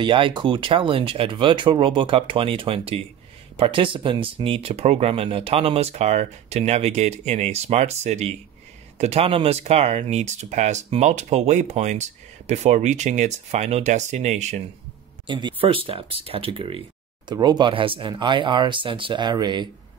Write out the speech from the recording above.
The iCool Challenge at Virtual RoboCup 2020. Participants need to program an autonomous car to navigate in a smart city. The autonomous car needs to pass multiple waypoints before reaching its final destination. In the First Steps category, the robot has an IR sensor array.